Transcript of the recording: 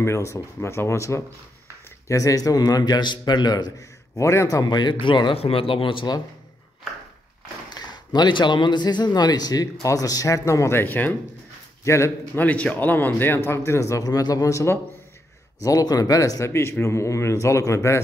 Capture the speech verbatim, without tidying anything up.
Million so'm, hurmatli obunachilar. Kelsangizlar undan ham kelishib berilaveradi. Variant ham bor, durari, hurmatli obunachilar. Наличие olaman desangiz, наличие hozir shartnomada ekan. Kelib наличие olaman degan taqdiringizda, hurmatli obunachilar, залог ini berasizlar, besh million, o'n million залог ini berasizlar.